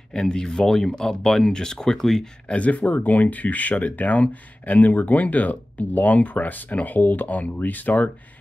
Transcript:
and the volume up button just quickly as if we're going to shut it down. And then we're going to long press and hold on restart.